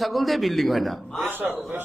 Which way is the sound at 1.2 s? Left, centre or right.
Right.